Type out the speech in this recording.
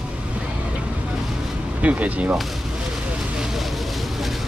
你有摕钱无？